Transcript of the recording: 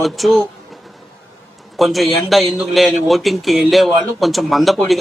కొంచెం ఎండ ఎందుకులే అని ఓటింగ్కి వెళ్ళే వాళ్ళు కొంచెం మందకొడిగా.